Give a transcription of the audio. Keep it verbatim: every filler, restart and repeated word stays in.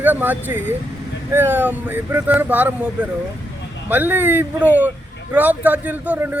మార్చి ఆ, విపరీతమైన భారం మోపారు. మళ్ళీ ఇప్పుడు డ్రాప్ ఛార్జీలతో రెండు.